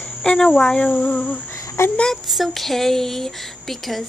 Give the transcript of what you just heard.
in a while, and that's okay because